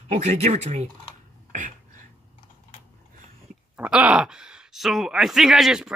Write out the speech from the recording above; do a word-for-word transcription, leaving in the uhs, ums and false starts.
Okay, give it to me. Ah, uh, so I think I just